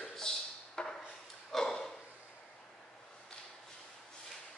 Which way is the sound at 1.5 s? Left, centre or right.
Centre.